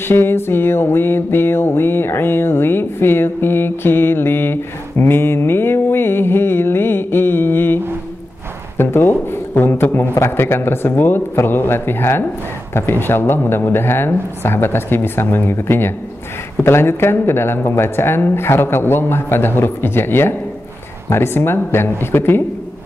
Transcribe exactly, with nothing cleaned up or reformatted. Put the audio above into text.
Shi, si, li, ti, li, i, li, fi, qi, ki, li, mi, ni, wi, hi, li, i, yi. Tentu untuk mempraktekkan tersebut perlu latihan, tapi insya Allah mudah-mudahan sahabat Tazki bisa mengikutinya. Kita lanjutkan ke dalam pembacaan harokat dhammah pada huruf hijaiyah. Mari simak dan ikuti.